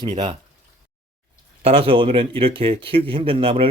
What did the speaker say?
있습니다. 따라서 오늘은 이렇게 키우기 힘든 나무를